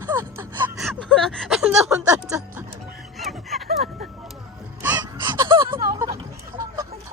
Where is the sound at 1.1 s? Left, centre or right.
Centre.